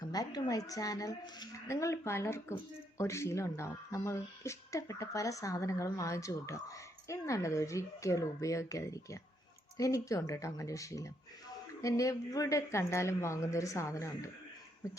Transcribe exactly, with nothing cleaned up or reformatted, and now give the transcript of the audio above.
Back to my channel. നിങ്ങൾ പലർക്കും ഒരു ശീലം ഉണ്ടാവും, നമ്മൾ ഇഷ്ടപ്പെട്ട പല സാധനങ്ങളും വാങ്ങിച്ചു കൂട്ടുക, എന്നാലത് ഒരിക്കലും ഉപയോഗിക്കാതിരിക്കുക. എനിക്കുണ്ട് കേട്ടോ അങ്ങനെ ഒരു ശീലം. ഞാൻ എവിടെ കണ്ടാലും വാങ്ങുന്നൊരു സാധനമുണ്ട്. മിക്ക.